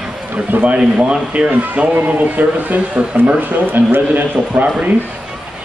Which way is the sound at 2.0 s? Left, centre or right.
Right.